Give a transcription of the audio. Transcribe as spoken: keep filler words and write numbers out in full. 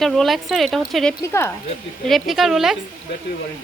এটা রোলেক্সের, এটা হচ্ছে replica, replica Rolex. Battery warranty.